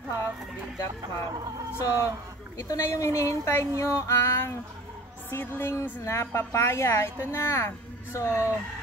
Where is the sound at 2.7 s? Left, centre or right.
Left.